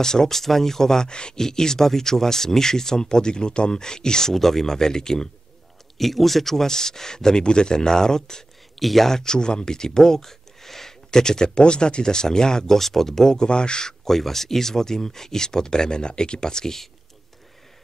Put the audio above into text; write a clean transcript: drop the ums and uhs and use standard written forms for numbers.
Vas ropstva njihova i izbavit ću vas mišicom podignutom i sudovima velikim. I uzet ću vas da mi budete narod i ja ću vam biti Bog, te ćete poznati da sam ja Gospod Bog vaš koji vas izvodim ispod bremena egipatskih.